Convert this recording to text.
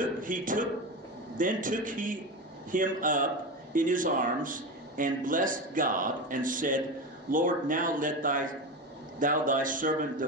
Then took he him up in his arms and blessed God and said, "Lord, now let thou thy servant.